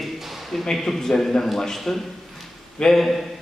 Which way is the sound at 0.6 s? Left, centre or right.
Centre.